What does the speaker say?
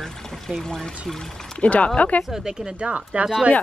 If they wanted to adopt. Okay. So they can adopt. That's